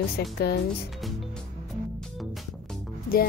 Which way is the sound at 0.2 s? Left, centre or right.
Left.